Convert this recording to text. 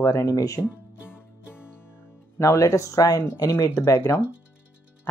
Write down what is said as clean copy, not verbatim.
Our animation. Now let us try and animate the background.